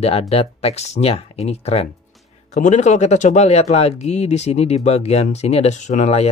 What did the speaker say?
Ada teksnya, ini keren. Kemudian kalau kita coba lihat lagi di sini di bagian sini ada susunan layar.